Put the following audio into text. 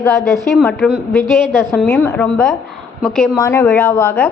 ஏகாதசி மற்றும் விஜயதசமியும் ரொம்ப முக்கியமான விழாவாக.